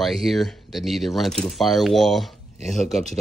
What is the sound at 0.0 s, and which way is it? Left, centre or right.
Speech, centre.